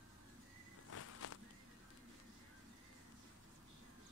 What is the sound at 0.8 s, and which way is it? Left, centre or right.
Walk, left.